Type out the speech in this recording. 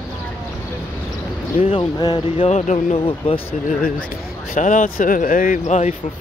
It don't matter. Y'all don't know what bus it is. Shout out to everybody from.